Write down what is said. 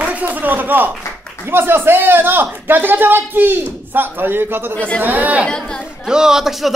コレクションする男いきますよ、せーの、ガチャガチャワッキー。さあ、ということでですね、今日は私の